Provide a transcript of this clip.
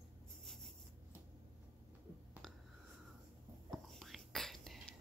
Oh my goodness.